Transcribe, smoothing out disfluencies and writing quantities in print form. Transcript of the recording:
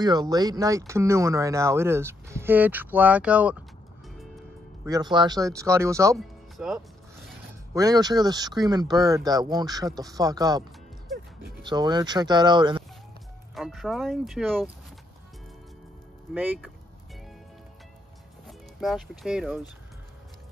We are late night canoeing right now. It is pitch black out. We got a flashlight. Scotty, what's up? What's up? We're gonna go check out the screaming bird that won't shut the fuck up. So we're gonna check that out. And I'm trying to make mashed potatoes.